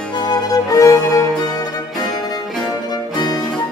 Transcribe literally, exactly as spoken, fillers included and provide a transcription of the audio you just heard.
(no speech)